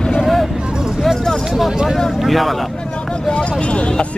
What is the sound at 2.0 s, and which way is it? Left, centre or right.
Vehicle, centre.